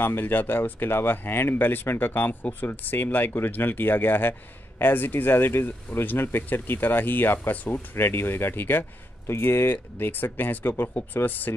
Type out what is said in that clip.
काम मिल जाता है। उसके अलावा हैंड एम्बेलिशमेंट का काम खूबसूरत same like original किया गया है, as it is original picture की तरह ही आपका सूट रेडी होएगा, ठीक है। तो ये देख सकते हैं इसके ऊपर खूबसूरत।